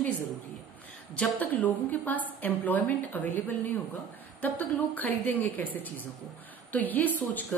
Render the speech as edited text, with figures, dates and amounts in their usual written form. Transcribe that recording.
भी जरूरी है। जब तक लोगों के पास एम्प्लॉयमेंट अवेलेबल नहीं होगा तब तक लोग खरीदेंगे कैसे चीजों को। तो ये सोचकर।